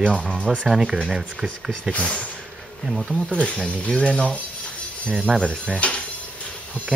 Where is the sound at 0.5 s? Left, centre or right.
Centre.